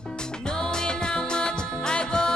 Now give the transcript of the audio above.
Knowing how much I go.